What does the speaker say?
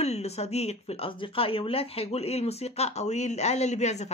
كل صديق في الأصدقاء يا ولاد هيقول إيه الموسيقى أو إيه الآلة اللي بيعزف.